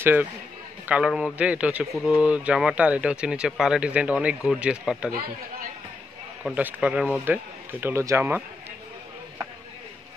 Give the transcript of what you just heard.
কালোর মধ্যে এটা হচ্ছে পুরো জামাটা, আর এটা হচ্ছে নিচে পাড়ের ডিজাইনটা অনেক গর্জিয়াস পাড়টা দেখুন, কন্ট্রাস্ট পাড়ের মধ্যে। তো এটা হলো জামা।